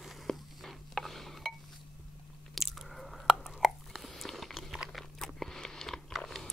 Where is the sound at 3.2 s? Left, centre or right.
Centre.